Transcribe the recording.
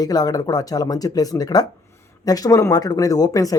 Vehicle ఆగడానికి కూడా చాలా మంచి ప్లేస్ ఉంది ఇక్కడ. నెక్స్ట్ మనం మాట్లాడుకునేది ఓపెన్ సైట్.